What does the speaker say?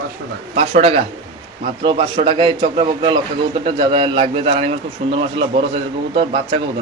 500 টাকা, মাত্র 500 টাকায় চক্রা বকরা লক্ষা কবুতরটা যা যা লাগবে তারা নেবেন। খুব সুন্দর মাশাআল্লাহ, বড় সাইজের কবুতর, বাচ্চা কবুতর।